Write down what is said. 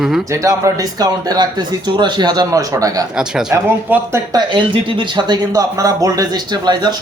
যেটা আমরা ডিসকাউন্টে রাখতেছি 84,900 টাকা। আচ্ছা আচ্ছা। এবং প্রত্যেকটা এলজি টিভির সাথে কিন্তু আপনারা ভোল্টেজ স্টেবিলাইজার।